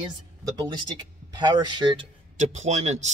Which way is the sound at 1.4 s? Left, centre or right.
Centre.